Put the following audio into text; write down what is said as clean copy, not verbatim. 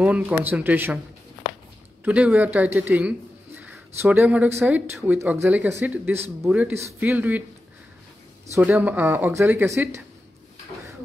Known concentration. Today we are titrating sodium hydroxide with oxalic acid. This burette is filled with sodium oxalic acid.